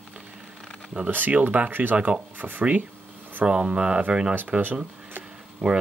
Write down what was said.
Now the sealed batteries I got for free from a very nice person, where